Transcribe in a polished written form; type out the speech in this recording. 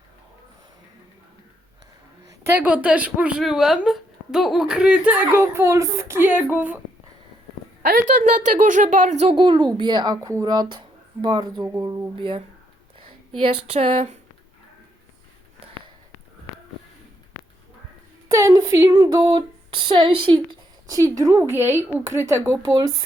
Tego też użyłem do ukrytego polskiego. Ale to dlatego, że bardzo go lubię akurat. Bardzo go lubię. Jeszcze ten film do części drugiej ukrytego polskiego.